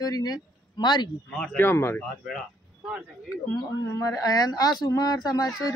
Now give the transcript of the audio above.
छोरी ने मारी। क्या मारी? मारे आंसू मारता मारी छोरी।